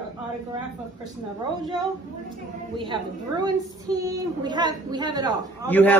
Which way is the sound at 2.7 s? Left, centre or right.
Centre.